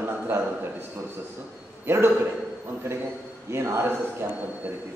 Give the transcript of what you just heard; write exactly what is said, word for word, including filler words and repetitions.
ನಂತರ ಆದಂಥ ಡಿಸ್ಕೋರ್ಸಸ್ಸು ಎರಡೂ ಕಡೆ, ಒಂದು ಕಡೆಗೆ ಏನು R S S camp ಅಂತ ಕರಿತೀವಿ.